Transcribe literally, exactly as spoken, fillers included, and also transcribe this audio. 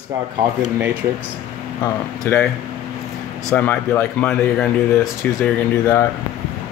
Got a copy of The Matrix um, today. So I might be like, Monday you're gonna do this, Tuesday you're gonna do that.